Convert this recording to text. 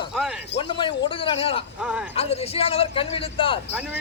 ஒண்ணுமை ஒடுகிற நேரம் அந்த ரிஷியானவர் கண் விழித்தார்.